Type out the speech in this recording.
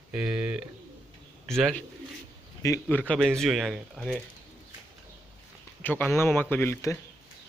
Güzel bir ırka benziyor yani. Hani çok anlamamakla birlikte.